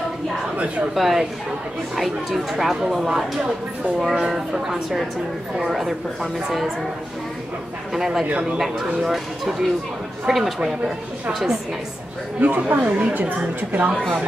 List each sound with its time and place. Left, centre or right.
0.9 s speech: centre
7.9 s speech: centre
12.4 s a woman's voice: right